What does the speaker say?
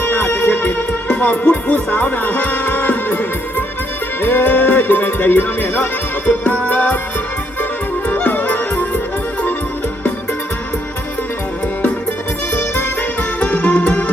กล้าจะเช็ดดินขอบคุณผู้สาวนะฮะ เอ้ยจะแม่นใจดีเนาะแม่เนาะขอบคุณครับ